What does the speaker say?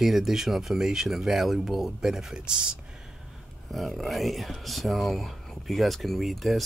Additional information and valuable benefits. All right, so hope you guys can read this.